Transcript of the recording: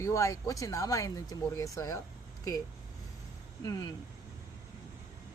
이 아이 꽃이 남아있는지 모르겠어요. 이렇게.